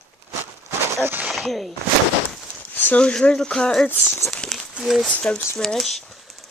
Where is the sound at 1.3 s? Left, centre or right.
Centre.